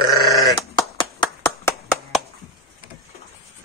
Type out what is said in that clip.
(no speech)